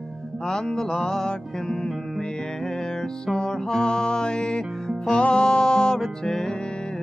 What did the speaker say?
And the lark in the air soar high, for it is.